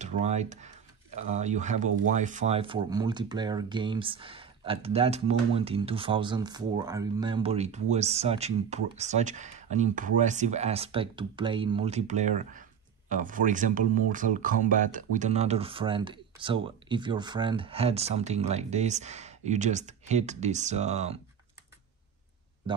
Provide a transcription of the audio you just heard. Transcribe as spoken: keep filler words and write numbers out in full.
Right, uh, you have a Wi-Fi for multiplayer games. At that moment in two thousand four, I remember it was such such an impressive aspect to play in multiplayer, uh, for example, Mortal Kombat with another friend. So if your friend had something like this, you just hit this uh,